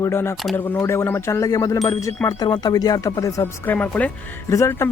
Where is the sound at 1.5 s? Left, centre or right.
Left.